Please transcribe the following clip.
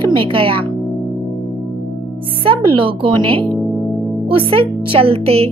में गया। सब लोगों ने उसे चलते